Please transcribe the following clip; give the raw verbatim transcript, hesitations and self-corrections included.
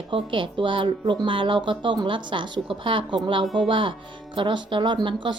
พอแก่ตัวลงมาเราก็ต้องรักษาสุขภาพของเราเพราะว่าคอเลสเตอรอลมันก็